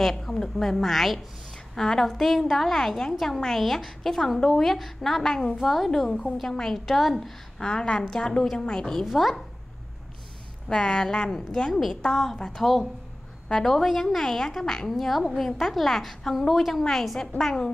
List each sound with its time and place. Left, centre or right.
0.0 s a woman's voice: centre
7.5 s a woman's voice: centre
9.0 s a woman's voice: centre
10.7 s a woman's voice: centre